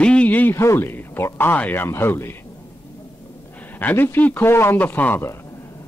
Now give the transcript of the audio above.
Be ye holy, for I am holy. And if ye call on the Father,